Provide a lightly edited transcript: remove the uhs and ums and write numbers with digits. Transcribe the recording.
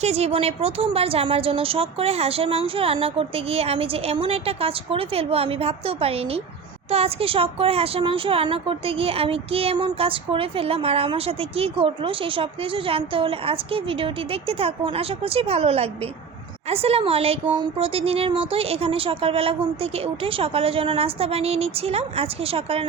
জীবনে প্রথমবার জামার জন্য শখ করে হাঁসের মাংস রান্না করতে গিয়ে আমি যে এমন একটা কাজ করে ফেলবো আমি ভাবতেও পারিনি। তো আজকে শখ করে হাঁসের মাংস রান্না করতে গিয়ে আমি কি এমন কাজ করে ফেললাম আর আমার সাথে কি ঘটলো সেই সব কিছু জানতে হলে আজকে ভিডিওটি দেখতে থাকুন, আশা করছি ভালো লাগবে। আসসালামু আলাইকুম। প্রতিদিনের মতোই এখানে সকালবেলা ঘুম থেকে উঠে সকালের জন্য নাস্তা বানিয়ে নিচ্ছিলাম। আজকে সকালে।